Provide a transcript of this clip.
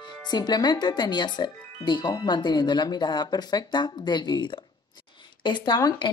Simplemente tenía sed, dijo, manteniendo la mirada perfecta del vividor. Estaban en